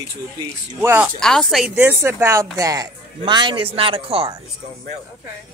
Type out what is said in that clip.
Well, I'll say this about that. Mine is not a car. It's gonna melt. Okay.